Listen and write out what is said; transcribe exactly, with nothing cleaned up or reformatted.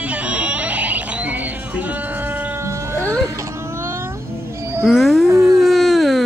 Mm.